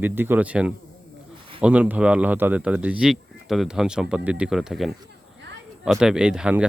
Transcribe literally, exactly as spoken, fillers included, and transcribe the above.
বৃদ্ধি করেছেন, অনুরূপভাবে আল্লাহ তাদের তাদের রিজিক, তাদের ধন সম্পদ বৃদ্ধি করে থাকেন। অতএব এই ধান গাছ।